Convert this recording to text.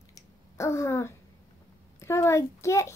How do I get